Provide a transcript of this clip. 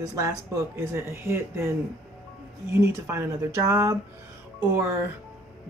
This last book isn't a hit, then you need to find another job, or